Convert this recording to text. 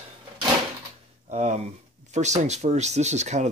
First things first, this is kind of